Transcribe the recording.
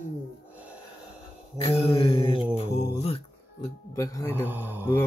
Good pull. Look, look behind him. Move.